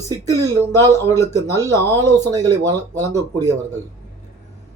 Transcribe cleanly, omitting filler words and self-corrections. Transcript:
சிக்கலில் இருந்தால் அவர்களுக்கு நல்ல ஆலோசனைகளை வழங்கக்கூடியவர்கள்.